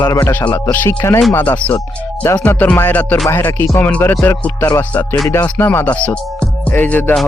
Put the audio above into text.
বেটা শালা, তোর শিক্ষা নাই মাদারচোদ। দেখ না তোর মায়েরা তোর বাহেরা কি কমেন্ট করে, তোর কুত্তার বাচ্চা, তুই এটি দেখ না মাদারচোদ। এই যে দেখো।